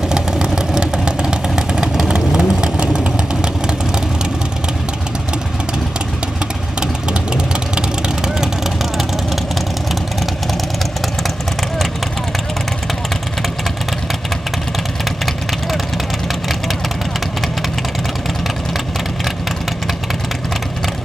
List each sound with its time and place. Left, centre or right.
0.1 s vehicle: centre
6.8 s vehicle: centre